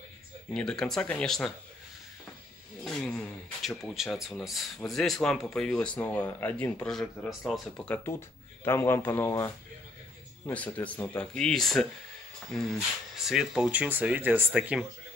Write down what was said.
Не до конца, конечно. Что получается у нас? Вот здесь лампа появилась новая. Один прожектор остался пока тут. Там лампа новая. Ну и, соответственно, вот так. И свет получился, видите, с таким.